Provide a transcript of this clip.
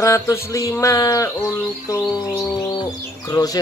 105 untuk grosir.